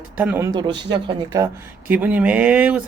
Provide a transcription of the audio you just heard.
따뜻한 온도로 시작하니까 기분이 매우.